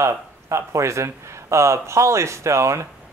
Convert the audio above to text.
Not poison, polystone.